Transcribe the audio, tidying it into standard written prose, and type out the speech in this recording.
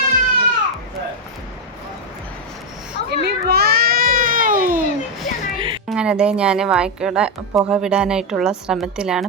അങ്ങനെ ദേ ഞാൻ വായിക്കൂടെ പുക വിടാനായിട്ടുള്ള ശ്രമത്തിലാണ്.